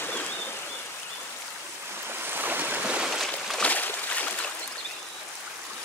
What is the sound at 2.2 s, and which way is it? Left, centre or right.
Boat, right.